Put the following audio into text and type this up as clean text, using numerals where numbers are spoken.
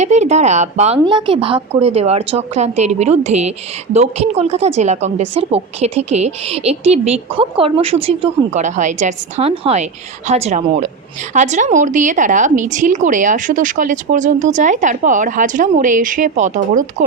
বিজেপির দ্বারা বাংলাকে ভাগ করে দেওয়ার চক্রান্তের বিরুদ্ধে দক্ষিণ কলকাতা জেলা কংগ্রেসের পক্ষে থেকে একটি বিক্ষোভ কর্মসূচি গ্রহণ করা হয়, যার স্থান হয় হাজরা মোড়। হাজরা মোড় দিয়ে তারা মিছিল করে আশুতোষ কলেজ পর্যন্ত যায়। তারপর হাজরা মোড়ে এসে পথ অবরোধ।